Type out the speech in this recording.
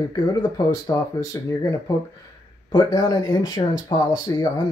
Go to the post office and you're going to put down an insurance policy on